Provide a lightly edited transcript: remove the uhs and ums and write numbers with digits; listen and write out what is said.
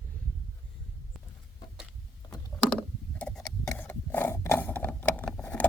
(no speech)